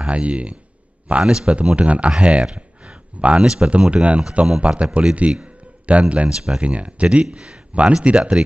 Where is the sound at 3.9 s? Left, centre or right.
Right.